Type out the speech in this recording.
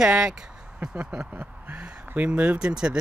Check. We moved into this.